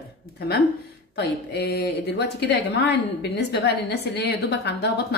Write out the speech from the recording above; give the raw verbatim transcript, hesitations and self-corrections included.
تمام. طيب دلوقتي كده يا جماعة بالنسبة بقى للناس اللي هي يا دوبك عندها بطن.